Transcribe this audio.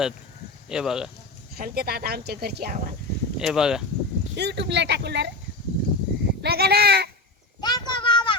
हे बघा. सांगतात आता आमच्या घरची आम्हाला. हे बघा. युट्यूबला टाकणार नका ना.